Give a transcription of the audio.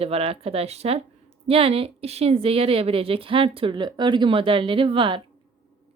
Var arkadaşlar. Yani işinize yarayabilecek her türlü örgü modelleri var.